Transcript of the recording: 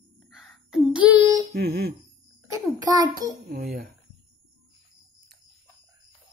Gi. Kan gagi. Oh iya.